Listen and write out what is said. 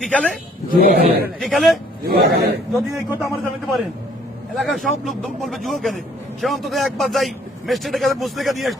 কি খেলে? কি খেলে? যদি এই কথা আমার জানাতে পারেন, এলাকার সব লোক বলবে জুয়া খেলে। সে অন্তত একবার যাই ম্যাজিস্ট্রেটের কাছে মুচলেখা দিয়ে।